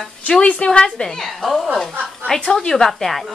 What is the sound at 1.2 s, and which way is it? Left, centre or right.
A woman's voice, centre.